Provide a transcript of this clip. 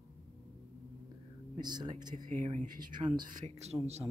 Miss Selective Hearing, she's transfixed on something.